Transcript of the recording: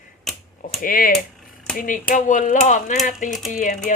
โอเค Phoenix ก็วนรอบนะฮะตีตีอย่างเดียว